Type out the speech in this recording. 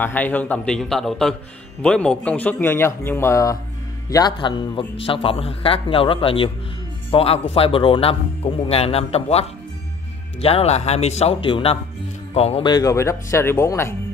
Hay hơn tầm tiền chúng ta đầu tư. Với một công suất như nhau nhưng mà giá thành vật sản phẩm khác nhau rất là nhiều. Con Accuphase Pro 5 cũng 1500W, giá nó là 26 triệu năm. Còn con BGW Series 4 này.